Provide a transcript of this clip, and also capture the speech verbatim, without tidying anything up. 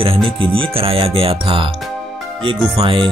रहने के लिए कराया गया था। ये गुफाएं।